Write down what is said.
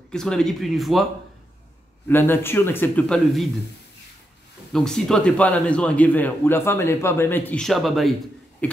Qu'est-ce qu'on avait dit plus d'une fois? La nature n'accepte pas le vide. Donc si toi t'es pas à la maison un gever, ou la femme elle n'est pas Bémet Isha Babaït, et